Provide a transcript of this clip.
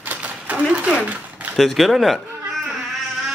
Let me see. Tastes good or not?